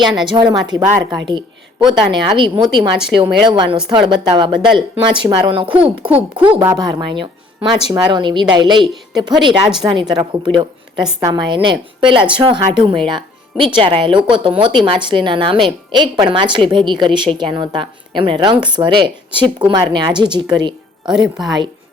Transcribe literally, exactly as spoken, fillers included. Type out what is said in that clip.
દરિયાના જળમાંથી બહાર કાઢી. પોતાને આવી મોતી માછલીઓ મેળવવાનું સ્થળ બતાવવા બદલ માછીમારોનો ખૂબ ખૂબ ખૂબ આભાર માન્યો. માછીમારોની વિદાય લઈ તે ફરી રાજધાની તરફ ઉપડ્યો. રસ્તામાં એને પેલા છ હાઢું મળ્યા. બિચારા એ લોકો તો મોતી માછલીના નામે એક પણ માછલી ભેગી કરી શક્યા નહોતા. એમણે રંગ સ્વરે છીપકુમારને આજીજી કરી, અરે ભાઈ.